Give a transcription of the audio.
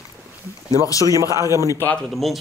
Nee, sorry, je mag eigenlijk helemaal niet praten met de mond.